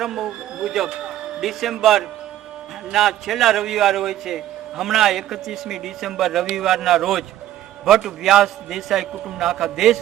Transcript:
મુજબ ડિસેમ્બરના છેલ્લા રવિવાર હોય છે. હમણાં 31મી ડિસેમ્બર રવિવારના રોજ ભટ્ટ વ્યાસ દેસાઈ કુટુંબના આખા દેશ.